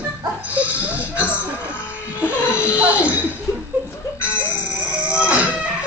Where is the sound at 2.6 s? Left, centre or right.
Centre.